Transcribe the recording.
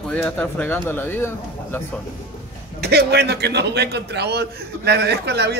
Podía estar fregando la vida, la zona. Qué bueno que no jugué contra vos. Le agradezco a la vida.